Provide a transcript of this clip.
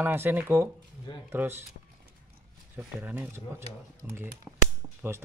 Panase niku. Terus solderane cepet. Nggih. Bos.